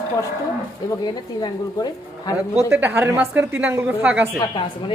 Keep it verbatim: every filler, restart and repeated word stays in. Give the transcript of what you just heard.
স্পষ্ট এবং এখানে তিন আঙ্গুল করে হাড়ের মধ্যে- প্রত্যেকটা হাড়ের মাঝখানে তিন আঙ্গুল করে ফাঁক আছে। ফাঁকা আছে মানে।